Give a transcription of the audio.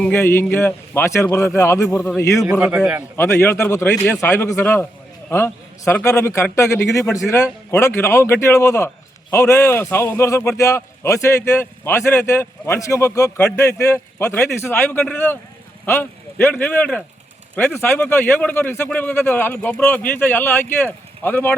ಹಿಂಗೆ ಹಿಂಗೆ ಮಾಸ್ಟರ್ ಬರ್ತೈತೆ, ಅದು ಬರ್ತೈತೆ, ಇದು ಬರ್ತೈತೆ ಅಂತ ಹೇಳ್ತಾರೆ. ಮತ್ತು ರೈತರು ಏನು ಸಾಯ್ಬೇಕು ಸರ್? ಸರ್ಕಾರ ನಮಗೆ ಕರೆಕ್ಟಾಗಿ ನಿಗದಿಪಡಿಸಿದ್ರೆ ಕೊಡೋಕೆ ನಾವು ಗಟ್ಟಿ ಹೇಳ್ಬೋದು. ಅವ್ರೇ 1,500 ಕೊಡ್ತೀಯ, ಹಸೆ ಐತೆ, ಮಾಸರೆ ಐತೆ, ಒಣಸ್ಕೊಂಬೇಕು, ಕಡ್ಡೆ ಐತೆ, ಮತ್ತು ರೈತ ಇಷ್ಟು ಸಾಯ್ಬೇಕನ್ರಿ ಇದು? ಹೇಳ್ರಿ, ನೀವೇ ಹೇಳ್ರಿ, ರೈತರು ಸಾಯ್ಬೇಕ? ಏನ್ ಮಾಡ್ಕೋರು? ಇಸ ಕುಡಿಬೇಕಾಗತ್ತೆ. ಅಲ್ಲಿ ಗೊಬ್ಬರ ಬೀಜ ಎಲ್ಲ ಹಾಕಿ ಅದ್ರ ಮಾಡಿ.